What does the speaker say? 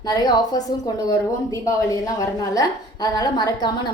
நிறைய ஆஃபர்ஸும் கொண்டு வருவோம் தீபாவளியெல்லாம் வரனால. அதனால் மறக்காமல்.